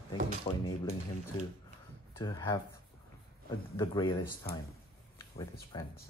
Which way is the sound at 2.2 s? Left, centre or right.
Centre.